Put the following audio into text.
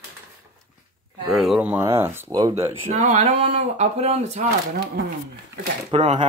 Okay. Very little my ass. Load that shit. No, I don't want to. I'll put it on the top. I don't want to. Okay. Put it on half.